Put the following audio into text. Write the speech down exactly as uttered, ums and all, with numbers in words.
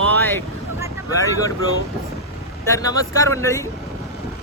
Very good bro. तर नमस्कार मंडळी.